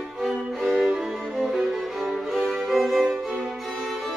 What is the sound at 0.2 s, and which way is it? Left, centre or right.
Music, centre.